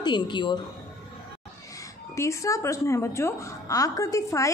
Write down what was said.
3 की ओर। तीसरा प्रश्न है बच्चों, आकृति 5।